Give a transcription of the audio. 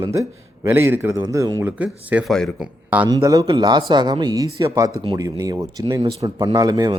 வந்து விலை இருக்கிறது வந்து உங்களுக்கு சேஃபாக இருக்கும். அந்த அளவுக்கு லாஸ் ஆகாமல் ஈஸியாக பார்த்துக்க முடியும். நீங்கள் ஒரு சின்ன இன்வெஸ்ட்மெண்ட் பண்ணாலுமே.